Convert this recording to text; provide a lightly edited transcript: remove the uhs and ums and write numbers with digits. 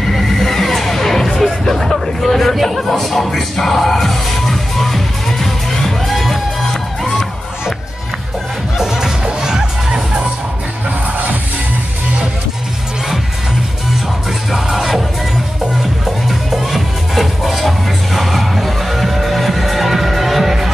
She's still covered in glitter.